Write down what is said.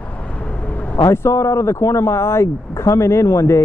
I saw it out of the corner of my eye coming in one day.